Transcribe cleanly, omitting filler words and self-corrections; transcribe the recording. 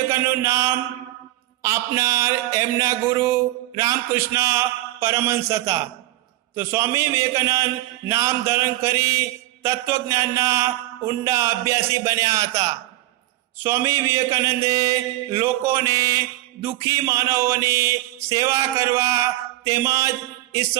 વિવેકાનંદનું નામ આપનાર એમના ગુરુ રામકૃષ્ણ પરમહંસ હતા. તો સ્વામી વિવેકાનંદ નામ ધારણ કરી તત્વજ્ઞાનના ઊંડા અભ્યાસી બન્યા હતા. સ્વામી વિવેકાનંદે લોકોને દુઃખી માનવોની સેવા કરવા તેમજ ઈશ્વર